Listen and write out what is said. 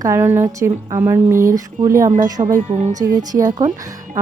কারণ হচ্ছে আমার মেয়ের স্কুলে আমরা সবাই পৌঁছে গেছি এখন।